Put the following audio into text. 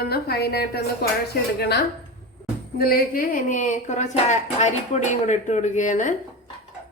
ഒന്ന് ഫൈനായിട്ടൊന്ന് കുഴച്ചെടുക്കണം. ഇതിലേക്ക് ഇനി കുറച്ച് അരിപ്പൊടിയും കൂടെ ഇട്ട് കൊടുക്കുകയാണ്.